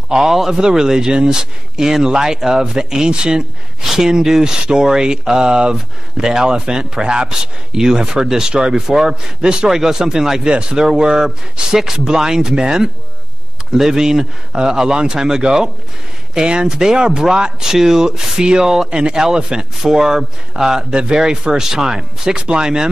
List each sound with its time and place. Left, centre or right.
0.1 s speech: centre
3.8 s speech: centre
9.7 s speech: centre
18.9 s speech: right